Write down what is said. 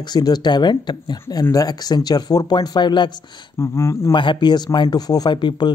In the Tavant, and the Accenture 4.5 lakhs, My Happiest Mind to 4-5 people.